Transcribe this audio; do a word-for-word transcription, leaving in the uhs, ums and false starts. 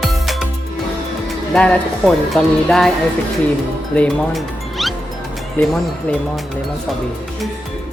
ได้แล้วทุกคนตอนนี้ได้ไอศครีมเลมอน เลมอน เลมอน เลมอนซอเบต์